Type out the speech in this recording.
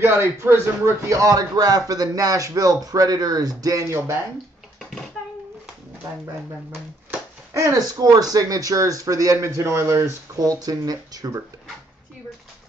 Got a Prism rookie autograph for the Nashville Predators, Daniel Bang. Bang. Bang, bang, bang, bang. And a score signatures for the Edmonton Oilers, Colton Teubert. Teubert.